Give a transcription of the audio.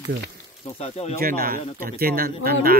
Ntsia nram ceg nta nta.